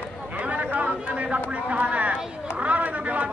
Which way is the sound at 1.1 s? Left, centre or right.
Right.